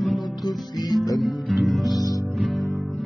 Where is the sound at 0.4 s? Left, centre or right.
Left.